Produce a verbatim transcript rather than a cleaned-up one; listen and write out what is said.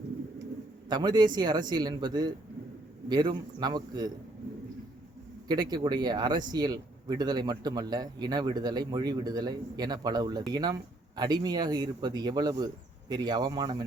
தமிழ் தேசிய அரசியல் என்பது வெறும் நமக்கு கிடைக்கக்கூடிய அரசியல் விடுதலை மட்டுமல்ல, இன விடுதலை, மொழி விடுதலை என பல உள்ளது. இனம் அடிமையாக இருப்பது எவ்வளவு பெரிய அவமானம்.